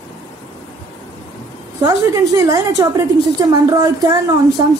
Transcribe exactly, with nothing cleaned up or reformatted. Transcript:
So as you can see, Lineage operating system Android ten on Samsung.